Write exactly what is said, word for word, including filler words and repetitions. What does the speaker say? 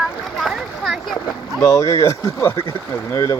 Fark etmedim. Dalga geldi, fark etmedin öyle.